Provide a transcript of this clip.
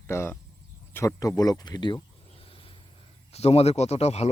একটা ছোট্ট blog video. তো তোমাদের কতটা ভালো।